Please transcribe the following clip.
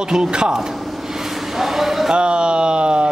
To cut.